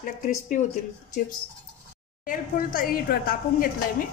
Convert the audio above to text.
आपल्या क्रिस्पी होतील चिप्स. तेल फुल हीटवर तापून घेतलं आहे मी.